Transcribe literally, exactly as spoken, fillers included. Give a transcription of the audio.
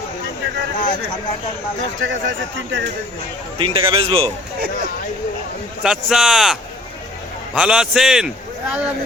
দশ টাকা চাইছে, তিন টাকা চাইছে। তিন টাকা বেচবো। চাচা, ভালো আছেন?